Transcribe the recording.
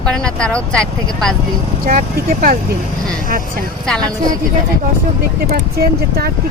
পারে না তারাও 4 থেকে 5 দিন। 4 থেকে 5 দিন। হ্যাঁ। আচ্ছা আচ্ছা, চালানো শিখে ঠিক আছে। যাবে। দর্শক দেখতে পাচ্ছেন যে 4 থেকে